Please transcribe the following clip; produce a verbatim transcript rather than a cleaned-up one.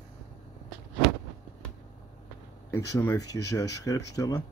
Ik zal hem eventjes uh, scherp stellen.